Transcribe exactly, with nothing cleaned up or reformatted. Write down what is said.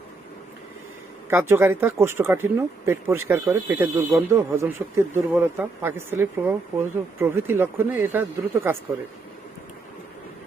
কার্যকারিতা: কোষ্ঠকাঠিন্য, পেট পরিষ্কার করে, পেটের দুর্গন্ধ, হজম শক্তির দুর্বলতা, পাকস্থলীর প্রভাব প্রভৃতি লক্ষণে এটা দ্রুত কাজ করে।